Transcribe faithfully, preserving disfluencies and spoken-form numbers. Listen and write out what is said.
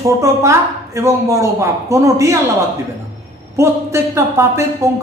ছোট পাপ এবং বড় পাপ কোনোটি আল্লাহ বাদ দিবে না, প্রত্যেকটা পাপের।